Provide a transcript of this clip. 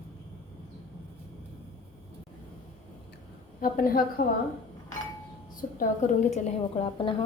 आपण हा खवा सुट्टा करून घेतलेला आहे मोकळा. आपण हा.